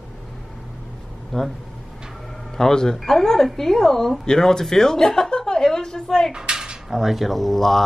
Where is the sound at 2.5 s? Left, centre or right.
Centre.